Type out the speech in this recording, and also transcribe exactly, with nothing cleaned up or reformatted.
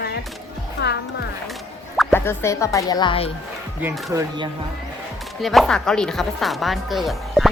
ความหมาย อาจจะเซตต่อไปเรียนอะไร เรียน Korea ฮะ เรียนภาษาเกาหลีนะคะ ภาษาบ้านเกิด